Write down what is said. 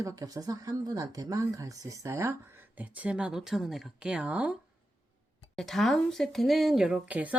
밖에 없어서 한 분한테만 갈 수 있어요. 네, 75,000원에 갈게요. 네, 다음 세트는 이렇게 해서.